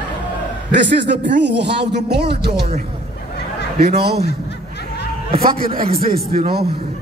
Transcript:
This is the proof how the Mordor, you know, fucking exists, you know.